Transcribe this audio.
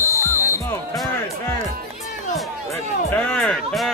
Come on, turn, turn. Turn, turn.